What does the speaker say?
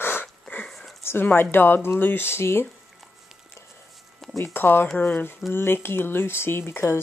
This is my dog Lucy. We call her Licky Lucy because